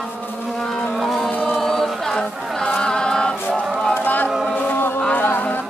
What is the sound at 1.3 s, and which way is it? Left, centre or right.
Chant, left.